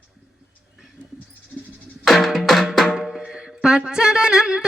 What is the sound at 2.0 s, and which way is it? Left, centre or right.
Music, centre.